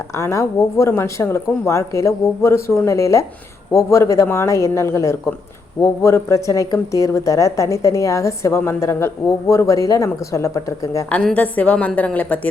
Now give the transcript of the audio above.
ஆனால் ஒவ்வொரு மனுஷங்களுக்கும் வாழ்க்கையில் ஒவ்வொரு சூழ்நிலையில் ஒவ்வொரு விதமான இன்னல்கள் இருக்கும். ஒவ்வொரு பிரச்சனைக்கும் தீர்வு தர தனித்தனியாக சிவமந்திரங்கள் ஒவ்வொரு வரியில் நமக்கு சொல்லப்பட்டிருக்குங்க. அந்த சிவமந்திரங்களை பற்றி.